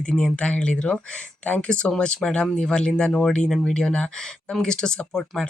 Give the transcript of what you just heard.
ಅಂತ ಹೇಳಿದರು. Thank you so much madam, ನೀವು ಅಲ್ಲಿಂದ ನೋಡಿ ನನ್ನ ವಿಡಿಯೋನ ನಮಗಿಷ್ಟು ಸಪೋರ್ಟ್ ಮಾಡ್ತಾ.